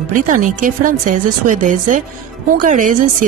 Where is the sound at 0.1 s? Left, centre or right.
Right.